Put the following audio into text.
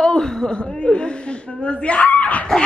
Oh.